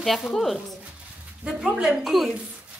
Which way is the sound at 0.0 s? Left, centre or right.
Centre.